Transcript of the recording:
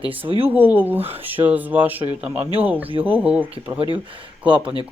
Свою голову, що з вашою там, а в нього в його головці прогорів клапан.